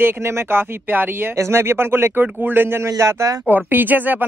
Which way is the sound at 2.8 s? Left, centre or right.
Right.